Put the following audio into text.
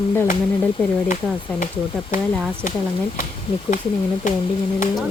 നമ്മുടെ ഇളന്തന്നിടൽ പരിപാടിയൊക്കെ അവസാനിച്ചു കേട്ടോ. അപ്പോൾ ലാസ്റ്റത്തെ ഇളന്തൻ നിക്കൂസിന് ഇങ്ങനെ തോണ്ടി ഇങ്ങനൊരു